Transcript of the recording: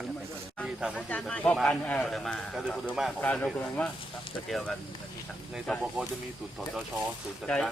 ที่ทำก็คือ ป้องกัน เดมา การดูโคเดอร์มา การโรคมา จุดเดียวกันที่สั่ง ในสปกจะมีศูนย์สจชศูนย์จัดการ